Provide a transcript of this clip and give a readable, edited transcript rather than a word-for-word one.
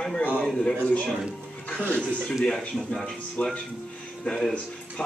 Primary way that evolution occurs is through the action of natural selection. That is,